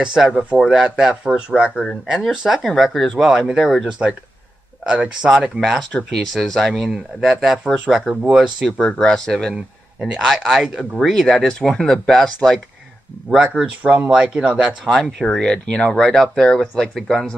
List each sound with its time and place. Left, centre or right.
0.0 s speech: centre
2.6 s speech: centre
4.8 s speech: centre
5.6 s speech: centre
8.7 s speech: centre
9.9 s speech: centre
13.3 s speech: centre
15.1 s speech: centre